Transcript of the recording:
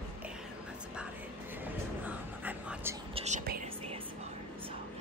And that's about it. I'm watching Trisha Paytas ASMR, so.